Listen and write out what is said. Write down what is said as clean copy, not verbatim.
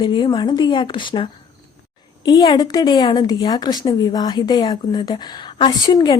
സഹോദരിയുമാണ് ദിയ കൃഷ്ണ. ഈ അടുത്തിടെയാണ് ദിയ കൃഷ്ണ വിവാഹിതയാകുന്നത്. അശ്വിൻ.